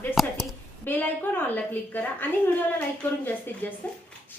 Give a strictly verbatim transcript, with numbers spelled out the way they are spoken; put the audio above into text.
अपडेटसाठी bell icon ऑनला click करा आणि व्हिडिओला लाईक करून जास्तीत जास्त.